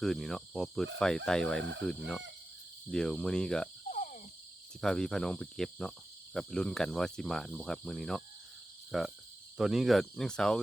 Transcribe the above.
คืนนี้เนาะ เพราะว่าเปิดไฟไต้ไว้เมื่อคืนนี้เนาะ เดี๋ยวมื้อนี้ก็สิพาพี่พาน้องไปเก็บเนาะ ก็ไปลุ้นกันว่าสิหมานบ่ครับมื้อนี้เนาะ ก็ตอนนี้ก็ยังเช้า